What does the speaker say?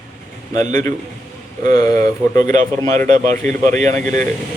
നല്ലൊരു ഫോട്ടോഗ്രാഫർമാരുടെ ഭാഷയിൽ പറയുകയാണെങ്കിൽ.